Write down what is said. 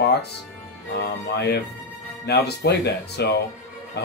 Box. I have now displayed that, so I